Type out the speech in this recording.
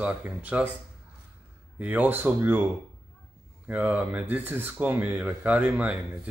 Svaka im čast i osoblju medicinskom i lekarima i